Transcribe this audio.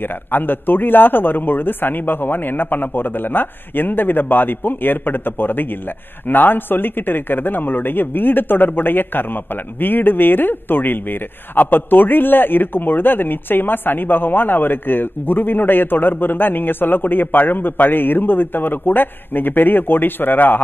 அந்த தொழிலாக வரும்பொழுது சனி பகவான் என்ன பண்ண போறது இல்லைன்னா எந்தவித பாதிப்பும் ஏற்படுத்த போறது இல்லை. நான் சொல்லிக்கிட்டு இருக்கிறது நம்மளுடைய வீடு தொடர்புடைய கர்ம பலன். வீடு வேறு, தொழில் வேறு. அப்ப தொழில இருக்கும் பொழுது அது நிச்சயமா சனி பகவான் அவருக்கு குருவினுடைய தொடர்பு இருந்தா நீங்க சொல்லக்கூடிய பழைய இரும்பு வித்தவர் கூட இன்னைக்கு பெரிய கோடீஸ்வரரா.